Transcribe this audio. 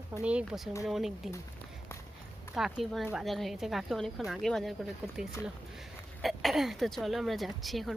অনেক বছর মানে অনেক দিন। কাকির মানে বাজার হয়ে গেছে, কাকি অনেকক্ষণ আগে বাজার করতে গেছিলো। তো চলো আমরা যাচ্ছি এখন।